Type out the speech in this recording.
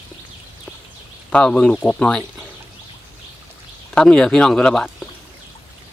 พามาเบิ่งลูกกบหน่อย ตามนี้เด้อพี่น้องตัวละบาท